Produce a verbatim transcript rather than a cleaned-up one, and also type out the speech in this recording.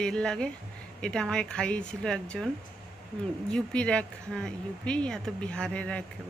তেল লাগে। এটা আমাকে খাইয়েছিল একজন ইউপির এক, ইউপি এত বিহারের এক।